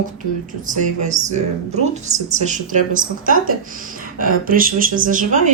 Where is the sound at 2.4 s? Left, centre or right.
Right.